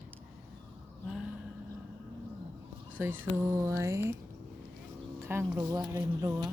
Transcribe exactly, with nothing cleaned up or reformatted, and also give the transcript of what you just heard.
ว้าว สวยๆ ข้างรั้วริมรั้ว